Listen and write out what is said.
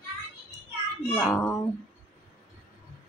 Wow.